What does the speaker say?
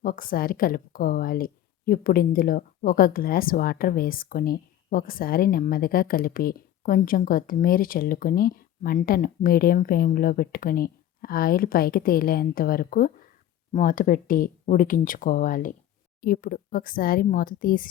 ఒకసారి కలుపుకోవాలి. ఇప్పుడు ఇందులో ఒక గ్లాస్ వాటర్ వేసుకుని ఒకసారి నెమ్మదిగా కలిపి కొంచెం కొత్తిమీర చల్లుకుని మంటను మీడియం ఫ్లేమ్లో పెట్టుకుని ఆయిల్ పైకి తేలేంత వరకు మూత పెట్టి ఉడికించుకోవాలి. ఇప్పుడు ఒకసారి మూత తీసి.